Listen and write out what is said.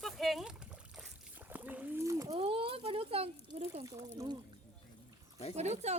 ปลาเข็ง โอ้ยปลาดุกสอง ปลาดุกสองตัว ปลาดุกสอง